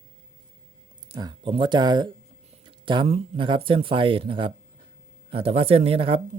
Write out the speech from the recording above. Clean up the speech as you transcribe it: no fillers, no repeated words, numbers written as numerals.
ผมก็จะ จ้ำนะครับเส้นไฟนะครับ แต่ว่าเส้นนี้นะครับ